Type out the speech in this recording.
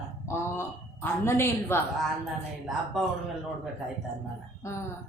ಅನ್ನನೇ ಇಲ್ವಾ? ಅನ್ನನೇ ಇಲ್ಲ. ಹಬ್ಬ ಹುಣ್ಣಿಮೆಲಿ ನೋಡ್ಬೇಕಾಯ್ತು ಅನ್ನನ. ಹಾಂ.